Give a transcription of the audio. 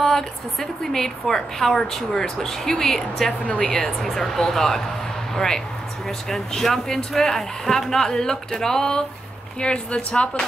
Specifically made for power chewers, which Huey definitely is. He's our bulldog. All right, so we're just gonna jump into it. I have not looked at all. Here's the top of the